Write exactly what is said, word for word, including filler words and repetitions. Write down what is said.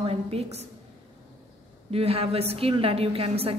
And pigs? Do you have a skill that you can?